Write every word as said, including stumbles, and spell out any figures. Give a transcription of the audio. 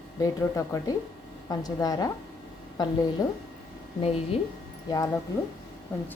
Beetroot ఒకటి, పంచదార, పల్లీలు, నెయ్యి, యాలకులు కొంచెం.